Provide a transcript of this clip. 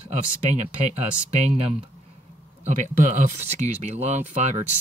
Of sphagnum, excuse me, long fibered.